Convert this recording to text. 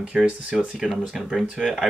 I'm curious to see what Secret Number is going to bring to it. I